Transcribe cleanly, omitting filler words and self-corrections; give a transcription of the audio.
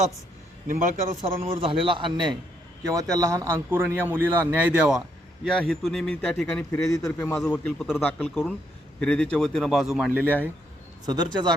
निंबाळकर सरांवर झालेला अन्याय किंवा त्या लहान अंकुरण या मुलीला न्याय द्यावा या हेतूने मी त्या ठिकाणी फिर्यादीतर्फे माझं वकीलपत्र दाखल करून फिर्यादीच्या वतीनं बाजू मांडलेली आहे. सदरच्या.